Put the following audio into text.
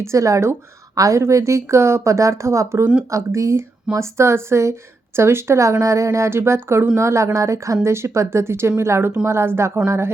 लाडू आयुर्वेदिक पदार्थ वापरून अगदी मस्त असे चविष्ट लागणारे आणि अजिबात कडू न लागणारे खानदेशी पद्धतीचे मी लाडू तुम्हाला आज दाखवणार आहे.